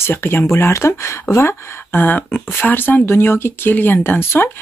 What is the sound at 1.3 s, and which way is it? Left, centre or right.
Speech, left.